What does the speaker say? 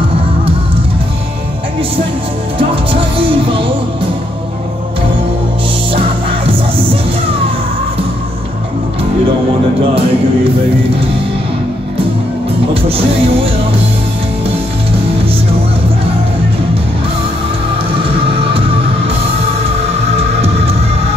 And you sent Dr. Evil. You don't want to die, do you, baby? But for sure you will. You will pay.